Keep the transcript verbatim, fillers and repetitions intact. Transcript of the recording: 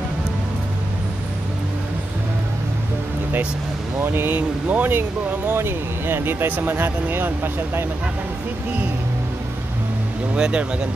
Dito tayo sa good morning, good morning, good morning. Ayan, dito tayo sa Manhattan ngayon. Pasyal tayo Manhattan City. Yung weather maganda.